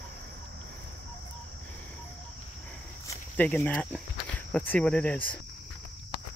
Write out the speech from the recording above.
Digging that. Let's see what it is.